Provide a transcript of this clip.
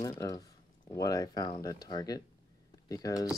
Of what I found at Target, because